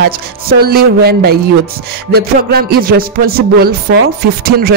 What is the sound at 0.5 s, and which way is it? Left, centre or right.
Music, right.